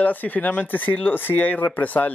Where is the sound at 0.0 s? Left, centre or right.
Left.